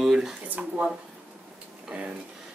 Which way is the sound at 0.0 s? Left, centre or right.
Centre.